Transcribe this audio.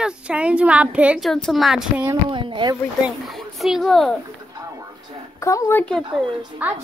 Just changed my picture to my channel and everything. See, look. Come look at this. I